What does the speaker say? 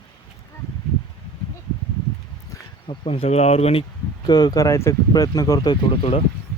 आपण सगळं ऑर्गॅनिक करायचा प्रयत्न करतोय थोडं थोडं.